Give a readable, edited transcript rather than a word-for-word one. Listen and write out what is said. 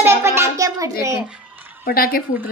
पटाखे फट रहे हैं। पटाखे फूट।